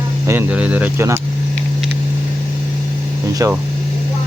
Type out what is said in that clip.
Ayun, dire-diretso na. Ayun siya oh.